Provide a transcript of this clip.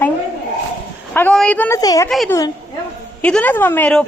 अगं मम्मी, इथूनच आहे. ह्या का इथूनच मम्मी रोप.